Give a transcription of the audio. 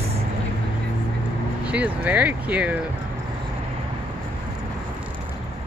She is very cute.